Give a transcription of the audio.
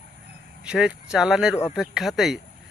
সেই চালানের অপেক্ষাতেই।